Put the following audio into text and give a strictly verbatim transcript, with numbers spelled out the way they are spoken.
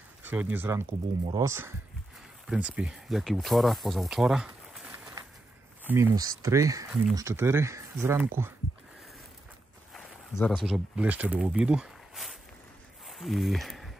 Сьогодні зранку був мороз. В принципі, як і вчора, позавчора. Мінус три, мінус чотири зранку. Зараз уже ближче до обіду. І